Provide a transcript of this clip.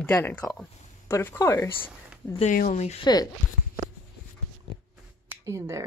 Identical. But of course, they only fit in their